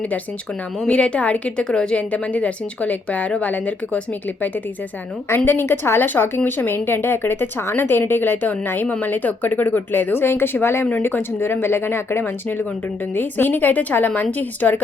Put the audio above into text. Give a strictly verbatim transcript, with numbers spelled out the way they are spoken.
దర్శించుకున్నాము. మీరైతే ఆడికిర్తకు రోజు ఎంతమంది దర్శించుకోలేకపోయారో వాళ్ళందరికీ కోసం ఈ క్లిప్ అయితే తీసేశాను. అండ్ then ఇంకా చాలా షాకింగ్ విషయం ఏంటంటే అక్కడైతే చాలా తేనెటీగలు అయితే ఉన్నాయి. మమ్మల్ని అయితే ఒక్కటి కూడా కుట్టలేదు. సో ఇంకా శివాలయం నుండి కొంచెం దూరం వెళ్ళగానే అక్కడే మంచినీళ్ళు ఉంటుంటుంది. దీనికైతే చాలా మంచి హిస్టారికల్.